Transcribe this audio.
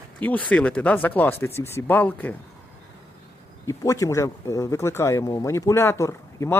І усилити, да, закласти ці всі балки. І потім вже викликаємо маніпулятор і.